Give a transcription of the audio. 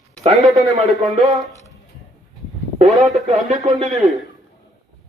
ಸಂಘಟನೆ ಮಾಡಿಕೊಂಡು ಹೋರಾಟಕ್ಕೆ ಹಮ್ಮಿಕೊಂಡಿದ್ದೀವಿ.